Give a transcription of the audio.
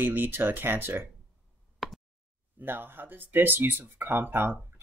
Lead to cancer. Now, how does this use of compound